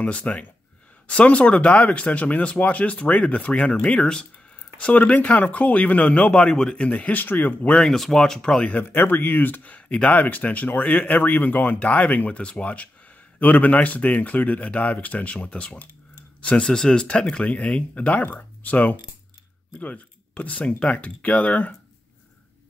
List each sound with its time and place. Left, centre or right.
0.0 s speech: left
6.9 s speech: left
7.8 s speech: centre
8.8 s speech: left
12.4 s speech: left
16.3 s a sound: left
16.6 s speech: centre; by 21.7 s left